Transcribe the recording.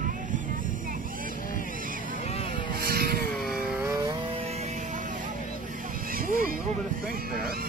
Ooh, a little bit of sink there.